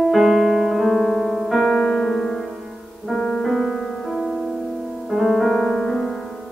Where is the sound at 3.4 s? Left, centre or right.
Centre.